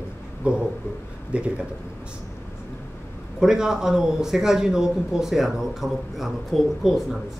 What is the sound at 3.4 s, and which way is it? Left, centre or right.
A man's voice, centre.